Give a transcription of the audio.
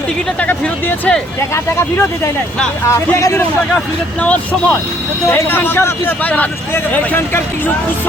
টিকিটের টাকা ফেরত দিয়েছে? টাকা ফেরত দেয় নাই। না, টাকা ফেরত নেওয়ার সময় এখানকার কিছু।